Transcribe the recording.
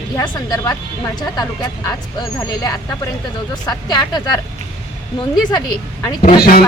ह्या संदर्भात माझ्या तालुक्यात आज झालेल्या आत्तापर्यंत जवळजवळ 7 ते 8 हजार नोंदणी झाली आणि त्या.